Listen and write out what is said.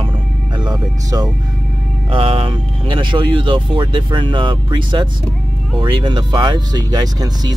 I love it. So I'm gonna show you the 4 different presets, or even the 5, so you guys can see.